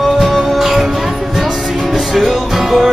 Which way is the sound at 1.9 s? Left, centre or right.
Centre.